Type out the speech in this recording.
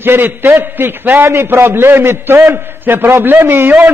Sinqeritet t'i kthehemi problemit tonë, se problemi jonë.